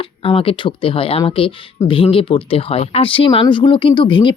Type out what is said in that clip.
আমাকে ঠকতে হয়, আমাকে ভেঙে পড়তে হয়। আর সেই মানুষগুলো কিন্তু ভেঙে